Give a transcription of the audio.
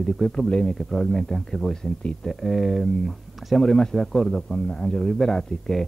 Di quei problemi che probabilmente anche voi sentite. Siamo rimasti d'accordo con Angelo Liberati che